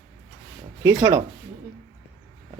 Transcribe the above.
ખીચડો.